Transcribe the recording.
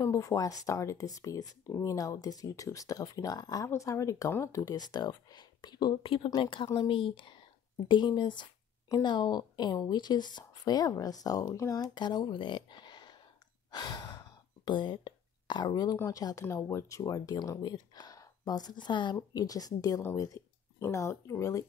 Before I started this business, you know, this YouTube stuff, you know, I was already going through this stuff. People been calling me demons, you know, and witches forever. So, you know, I got over that. But I really want y'all to know what you are dealing with. Most of the time, you're just dealing with, you know, really